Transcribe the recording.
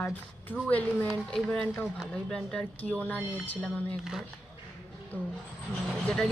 আর true element, এই ব্র্যান্ডটাও ভালো। এই ব্র্যান্ডটার কিওনা নিয়েছিলাম আমি একবার, তো যেটা।